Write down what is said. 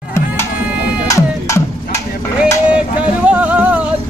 கருவா.